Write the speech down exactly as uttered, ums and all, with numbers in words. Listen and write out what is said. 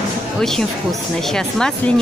Очень вкусно. Сейчас масленица.